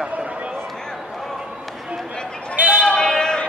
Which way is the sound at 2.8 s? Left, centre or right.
Left.